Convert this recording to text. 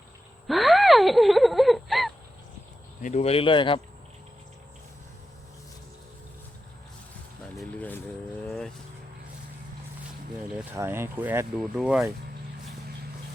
นี่ดูไปเรื่อยๆครับ ไปเรื่อยๆเลย เรื่อยๆเลยถ่ายให้ครูแอดดูด้วย